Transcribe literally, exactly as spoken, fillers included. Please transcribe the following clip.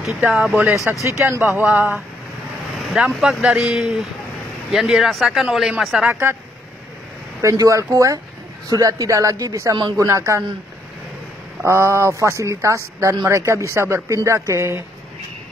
Kita boleh saksikan bahwa dampak dari yang dirasakan oleh masyarakat penjual kue sudah tidak lagi bisa menggunakan uh, fasilitas dan mereka bisa berpindah ke.